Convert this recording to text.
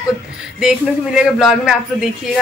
आपको देखने को मिलेगा ब्लॉग में, आप लोग देखिएगा।